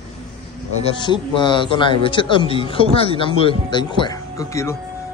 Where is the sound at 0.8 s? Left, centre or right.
Centre.